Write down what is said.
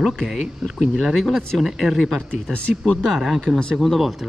L'ok, quindi la regolazione è ripartita. Si può dare anche una seconda volta.